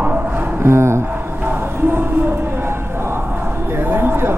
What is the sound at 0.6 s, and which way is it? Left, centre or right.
Music, right.